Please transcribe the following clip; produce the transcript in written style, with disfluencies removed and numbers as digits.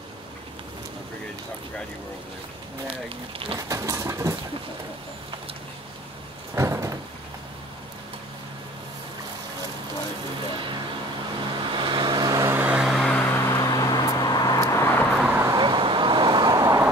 I forgot you were over there. Yeah, you. I just wanted to.